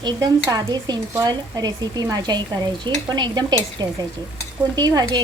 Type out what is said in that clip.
एकदम साधी simple recipe माझी आई करायची, पण एकदम टेस्टी असायची. कोणतीही भाजी.